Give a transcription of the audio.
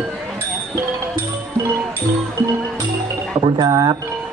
ขอบคุณครับ